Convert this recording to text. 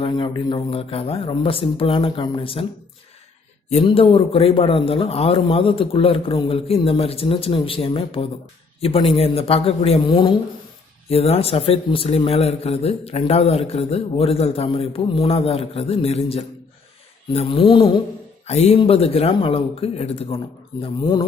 அப்படின்றவங்களுக்காக தான் ரொம்ப சிம்பிளான காம்பினேஷன். எந்த ஒரு குறைபாடாக இருந்தாலும் 6 மாதத்துக்குள்ளே இருக்கிறவங்களுக்கு இந்த மாதிரி சின்ன சின்ன விஷயமே போதும். இப்போ நீங்கள் இந்த பார்க்கக்கூடிய மூணும் இதுதான் சஃபேத் முஸ்லீம் மேலே இருக்கிறது, ரெண்டாவதாக இருக்கிறது ஓரிதழ் தாமரைப்பூ, மூணாவதாக இருக்கிறது நெரிஞ்சல். இந்த மூணும் 50 கிராம் அளவுக்கு எடுத்துக்கணும். இந்த மூணும்.